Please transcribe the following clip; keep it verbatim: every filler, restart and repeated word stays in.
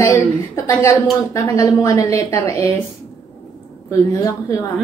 Dahil tatanggal mo, tatanggal mo nga ng letter S. Pwede na lang kasi.